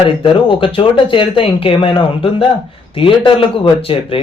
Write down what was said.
వారిద్దరూ ఒక చోట చేరితే ఇంకేమైనా ఉంటుందా? థియేటర్లకు వచ్చే.